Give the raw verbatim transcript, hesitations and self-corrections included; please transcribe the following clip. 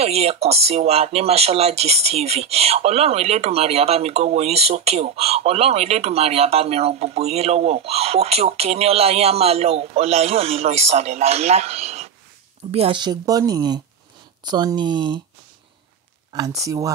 Yẹ kàn sí wa ní Mashola Gist T V. Ọlọ́run Elédùmarè á bá mi gọ́wọ́ yín sókè o. Ọlọ́run Elédùmarè á bá mi ran gbogbo yín lọ́wọ́ o. Òkè òkè ní ọlá yín á máa lọ o. Ọlá yín ò ní lọ ìsàlẹ̀ láéláé. Bí a ṣe gbọ́ nìyẹn tán ní àǹtí wa.